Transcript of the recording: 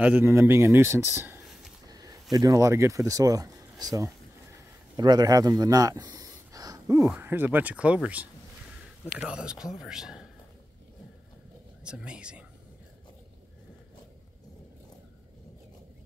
Other than them being a nuisance, they're doing a lot of good for the soil. So I'd rather have them than not. Ooh, here's a bunch of clovers. Look at all those clovers. It's amazing.